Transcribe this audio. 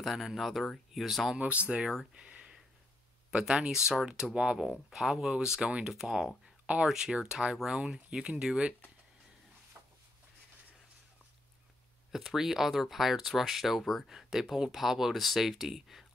Then another. He was almost there. But then he started to wobble. Pablo was going to fall. "Arch here, Tyrone. You can do it." The three other pirates rushed over. They pulled Pablo to safety.